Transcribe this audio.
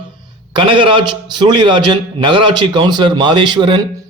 கனகராஜ், சூழிராஜன், நகராட்சி கவுன்சிலர் மாதேஸ்வரன்,